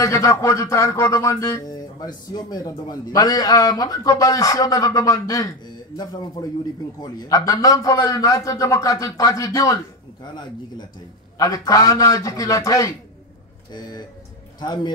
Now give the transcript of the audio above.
Keta kuwo ti taarikoo domandiŋ. Bari siyo meeta domandiŋ. Bari Mohamed ko bari siyo meeta domandiŋ. N lafita meŋ fo la UDP nkoolu ye. A be meŋ fo la United Democratic Party diŋolu ye. N kana jiki la teyi. Ali kana jiki la teyi. Taa meeta.